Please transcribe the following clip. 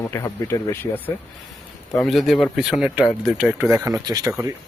Half বিটের বেশি আছে। তো আমি যদি এবার পিছনের টায়ার দুইটা একটু দেখানোর চেষ্টা করি।